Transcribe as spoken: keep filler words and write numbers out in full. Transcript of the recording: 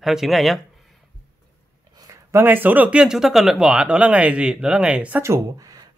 hai mươi chín ngày nhé. Và ngày xấu đầu tiên chúng ta cần loại bỏ đó là ngày gì? Đó là ngày sát chủ.